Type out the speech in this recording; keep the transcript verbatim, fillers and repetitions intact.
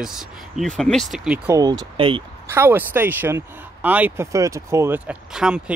Is euphemistically called a power station. I prefer to call it a camping.